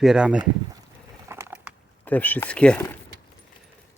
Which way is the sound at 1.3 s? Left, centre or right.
Centre.